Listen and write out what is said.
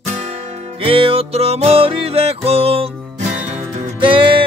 Que otro amor dejó de.